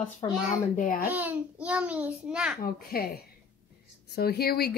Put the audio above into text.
For Mom and Dad. And yummy snack. Okay. So here we go.